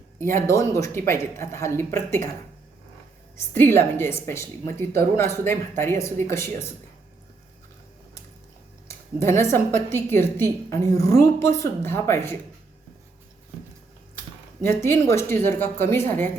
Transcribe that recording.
ह्या दोन गोष्टी पाहिजेत आता हल्ली प्रत्येकाला, स्त्रीला म्हणजे एस्पेशली, मग ती तरुण असू दे, म्हातारी असू दे, कशी असू दे. धनसंपत्ती, कीर्ती आणि रूपसुद्धा पाहिजे. या तीन गोष्टी जर का कमी झाल्या.